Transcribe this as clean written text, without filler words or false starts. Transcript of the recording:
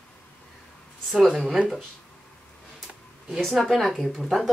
Solo de momentos. Y es una pena que por tanto